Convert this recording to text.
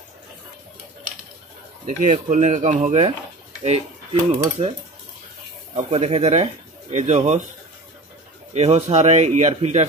देखिए खोलने का काम हो गया। ये तीन होस है, आपको दिखाई दे रहा है। ये जो होस, ये होस आ रहा है एयर फिल्टर।